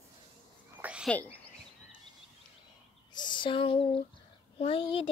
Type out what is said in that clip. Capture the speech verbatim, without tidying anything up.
Okay. So what you do?